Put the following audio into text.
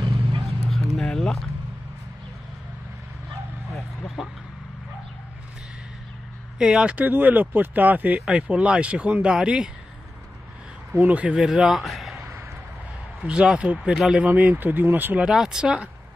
La cannella, eccola qua. E altre due le ho portate ai pollai secondari, uno che verrà usato per l'allevamento di una sola razza.